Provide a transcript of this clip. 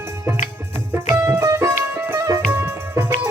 (no speech)